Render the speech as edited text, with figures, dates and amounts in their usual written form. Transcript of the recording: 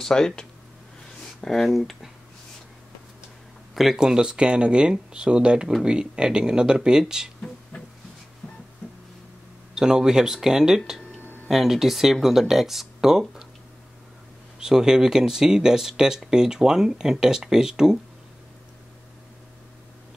Side and click on the scan again, so that will be adding another page. So now we have scanned it and it is saved on the desktop. So here we can see that's test page 1 and test page 2.